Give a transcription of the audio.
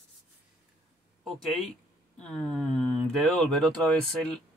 Ok, debe volver otra vez el.